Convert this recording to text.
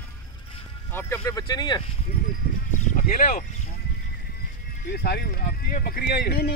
आपके अपने बच्चे नहीं है? अकेले हो? तो ये सारी आपकी है बकरियां ये? नहीं।